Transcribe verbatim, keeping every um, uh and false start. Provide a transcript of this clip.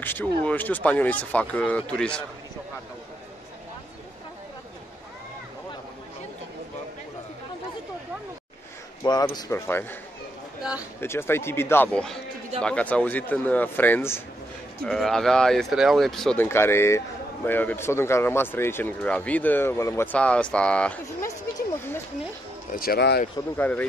Știu, știu spaniolii să facă turism. Am văzut o doamnă. Bă, arată super fain. Da. Deci asta e Tibidabo. Tibidabo. Dacă ați auzit în Friends, Tibidabo. Avea, este, era un episod în care episodul în care a rămas Rachel gravidă, îl învăța asta. Păi filmezi pe ce mă filmezi cu mine? Deci era episodul în care